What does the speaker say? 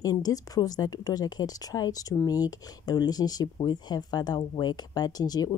And this proves that Doja Cat tried to make a relationship with her father work, but nje.